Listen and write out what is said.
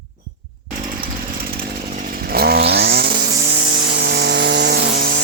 (no speech)